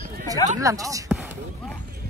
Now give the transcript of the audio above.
Chun lam chi.